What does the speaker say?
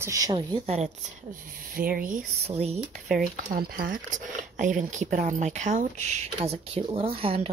To show you that it's very sleek, very compact. I even keep it on my couch. Has a cute little handle.